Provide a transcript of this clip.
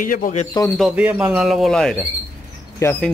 Porque esto en 2 días más la voladera. Que hacen.